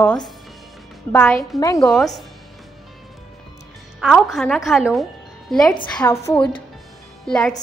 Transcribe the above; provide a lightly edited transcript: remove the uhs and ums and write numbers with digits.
Buy mangoes. आओ खाना खा लो। Let's have food. Let's.